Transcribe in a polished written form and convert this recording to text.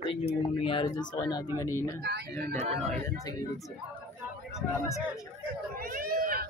Yung nangyari dun sa natin kanina. Ayun, dati makita sa gilid sila. Sa Mama's Shop.